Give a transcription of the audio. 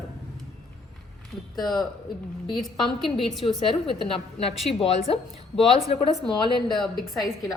With beads, pumpkin beads చూసారు with nakshi balls. బాల్స్లో కూడా small and big సైజ్కి ఇలా.